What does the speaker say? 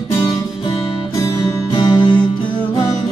(no speech)